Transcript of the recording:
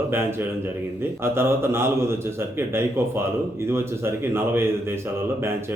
Ban చేయడం జరిగింది. ఆ తర్వాత నాలుగోది వచ్చేసరికి డైకోఫాల్, ఇది వచ్చేసరికి 45 దేశాలలో బ్యాన్ చేయడం.